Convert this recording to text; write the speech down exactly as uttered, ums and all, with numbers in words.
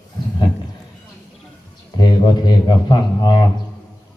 เทก็เทก็ฟังเอา